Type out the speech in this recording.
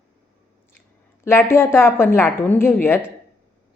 लाटी आता आपण लाटून घेऊयात.